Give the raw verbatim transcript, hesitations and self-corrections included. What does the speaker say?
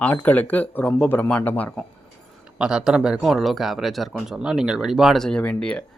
ஆட்களுக்கு ரொம்ப பிரம்மாண்டமாக இருக்கும். மற்ற அத்தனை பேருக்கும் ஓரளவுக்கு ஆவரேஜாக இருக்கும்னு சொல்லலாம். நீங்கள் வழிபாடு செய்ய வேண்டிய.